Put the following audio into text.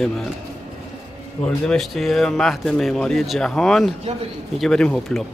من بردیمش توی مهد معماری جهان، می‌گه بریم هوپلو.